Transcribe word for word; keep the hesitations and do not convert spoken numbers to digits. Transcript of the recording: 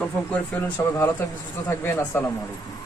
Confirm করে ফেলুন। সবাই ভালো থাকবেন, সুস্থ থাকবেন। আসসালামু আলাইকুম।